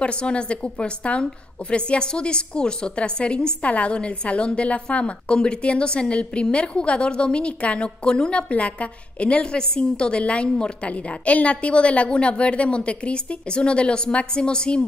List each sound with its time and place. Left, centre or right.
0.0 s a woman's voice: left